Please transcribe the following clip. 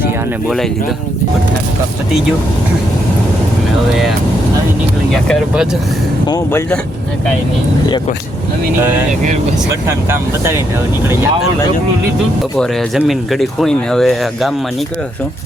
આને બોલાવી લીધો. ભઠ્ઠાનું કામ પતી ગયું અને હવે આવી નીકળી ગયા ઘર બાજુ. હું બોલતો કાંઈ નહીં. એક વાર. અમે નીકળી ગયા ઘર બાજુ. ભઠ્ઠાનું કામ બતાવીને હવે નીકળી ગયા ઘર બાજુ. લીધું. બપોરે જમીન ઘડી ખોઈને હવે ગામમાં નીકળ્યો છું.